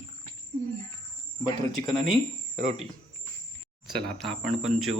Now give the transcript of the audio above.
Butter chicken आणि रोटी. चला, आता आपण पण जेवू.